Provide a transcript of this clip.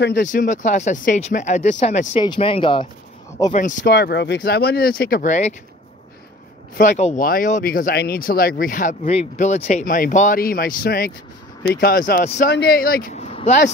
Returned to Zumba class at Sage, this time at Sage Manga over in Scarborough, because I wanted to take a break for like a while because I need to like rehabilitate my body, my strength, because Sunday, like last